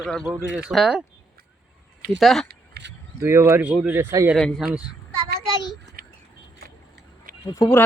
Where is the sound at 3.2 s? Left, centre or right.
Right.